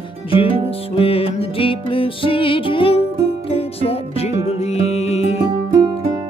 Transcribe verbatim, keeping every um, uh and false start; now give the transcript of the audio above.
Juba swim the deep blue sea, Juba dance that jubilee.